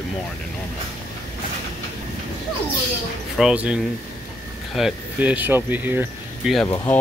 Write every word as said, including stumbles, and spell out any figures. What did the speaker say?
More than normal. Frozen cut fish over here. You have a whole